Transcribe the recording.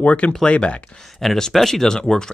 Work in playback, and it especially doesn't work for